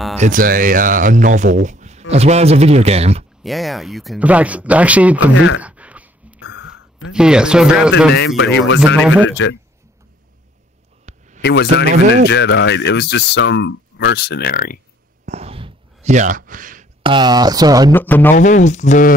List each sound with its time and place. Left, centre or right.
0.2 s speech: right
3.4 s speech: centre
5.6 s dog: centre
6.4 s a sound: left
7.1 s speech: centre
8.4 s speech: left
8.9 s speech: centre
9.3 s a man's voice: left
11.1 s a sound: right
11.4 s speech: left
15.2 s a sound: right
17.0 s speech: centre
17.9 s a man's voice: centre
18.3 s speech: left